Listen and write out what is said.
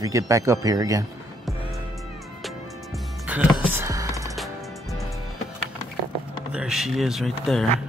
We get back up here again, because there she is right there.